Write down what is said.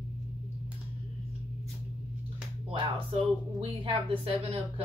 Wow, so we have the Seven of Cups.